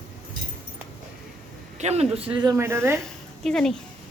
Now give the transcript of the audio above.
কেমনে ধরছিলি তোর মেয়েটারে? কি জানি।